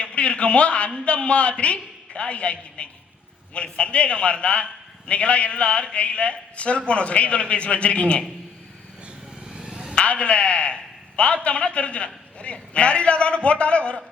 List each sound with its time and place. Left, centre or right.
0.0 s a man's voice: left
9.5 s vehicle: right
9.9 s a man's voice: left